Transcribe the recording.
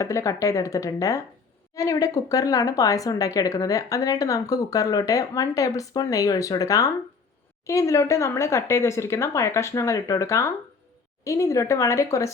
Cut ചെയ്തെടുത്തിട്ടുണ്ട്. ഞാനിവിടെ കുക്കറിലാണ് പായസം ഉണ്ടാക്കിയെടുക്കുന്നത്. അതിനായിട്ട് നമുക്ക് കുക്കറിലോട്ട് 1 ടേബിൾ സ്പൂൺ നെയ്യ് ഒഴിച്ചു കൊടുക്കാം. ഇനി ഇതിലോട്ട് നമ്മൾ കട്ട് ചെയ്ത് വെച്ചിരിക്കുന്ന പഴക്കഷ്ണങ്ങൾ ഇട്ട് കൊടുക്കാം. ഇനി ഇതിലോട്ട് വളരെ കുറച്ച്